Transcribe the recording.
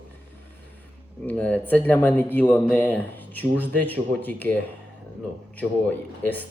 Це для мене діло не чужде, чого тільки, ну, чого.